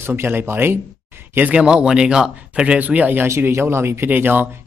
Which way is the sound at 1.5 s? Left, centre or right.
Right.